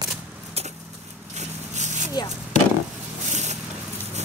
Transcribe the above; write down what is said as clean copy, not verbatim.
Yeah.